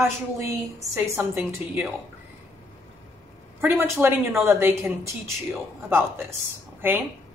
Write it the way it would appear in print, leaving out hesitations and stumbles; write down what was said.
Casually say something to you. Pretty much letting you know that they can teach you about this, okay?